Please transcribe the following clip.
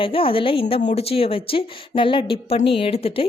அதில் இந்த முடிச்சியை வச்சு நல்லா டிப் பண்ணி எடுத்துட்டு.